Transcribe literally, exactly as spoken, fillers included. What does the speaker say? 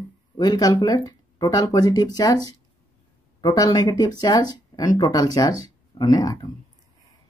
We will calculate total positive charge, total negative charge and total charge on a atom.